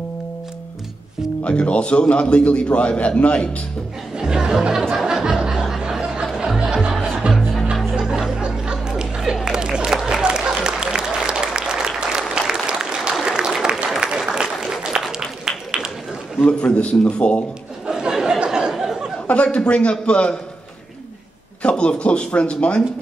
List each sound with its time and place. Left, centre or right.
1.4 s a man's voice: left
4.2 s speech: centre
4.9 s music: centre
7.9 s chatter: centre
10.2 s applause: centre
15.0 s a sound: centre
16.4 s a man's voice: left
17.8 s a sound: centre
19.2 s a man's voice: left
21.6 s a man's voice: left